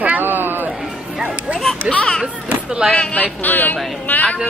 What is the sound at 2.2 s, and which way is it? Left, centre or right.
Speech, centre.